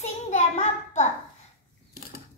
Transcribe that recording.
Mixing them up.